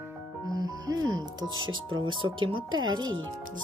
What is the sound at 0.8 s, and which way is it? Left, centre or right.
Speech, right.